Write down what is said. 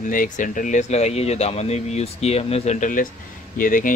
हमने एक centre less लगाई है जो दामन में भी यूज़ की है हमने सेंटर लेस। ये देखें।